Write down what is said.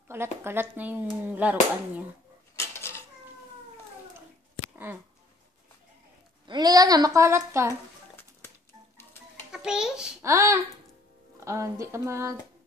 Kalat-kalat na yung laruan niya. Ah. Liana, makalat ka. Apish? Ah! Ah, hindi ka mag.